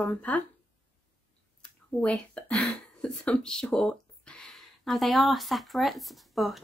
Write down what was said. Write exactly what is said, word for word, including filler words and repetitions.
Romper with some shorts. Now they are separate, but